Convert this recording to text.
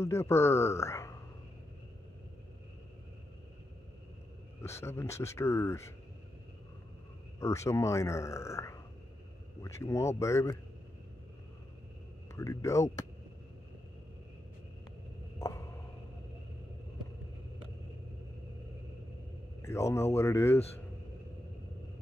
Dipper. The Seven Sisters. Ursa Minor. What you want, baby? Pretty dope. Y'all know what it is.